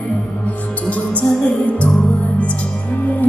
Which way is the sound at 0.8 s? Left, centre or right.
Left.